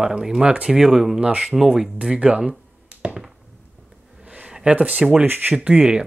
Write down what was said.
Мы активируем наш новый двиган. Это всего лишь 4.